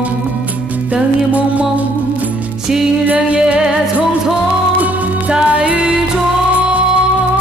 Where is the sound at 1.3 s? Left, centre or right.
Right.